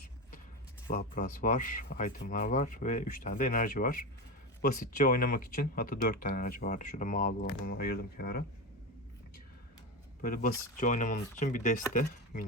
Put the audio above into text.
Lapras var, itemlar var ve 3 tane de enerji var. Basitçe oynamak için, hatta 4 tane enerji vardı. Şurada mavi olanı ayırdım kenara. Böyle basitçe oynamanız için bir deste.